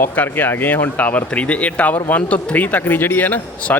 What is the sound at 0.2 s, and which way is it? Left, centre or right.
Speech, left.